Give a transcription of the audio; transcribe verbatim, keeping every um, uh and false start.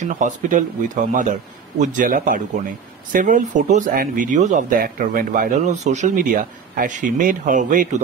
Hospital with her mother, Ujjwala Padukone. Several photos and videos of the actor went viral on social media as she made her way to the